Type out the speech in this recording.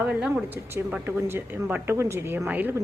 எல்லாம் குடிச்சிருச்சு என் பட்டு குஞ்சு, என் பட்டு குஞ்சு, என் மயில் குஞ்சு.